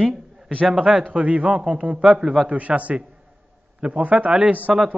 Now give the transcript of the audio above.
J'aimerais être vivant quand ton peuple va te chasser. Le prophète alayhi.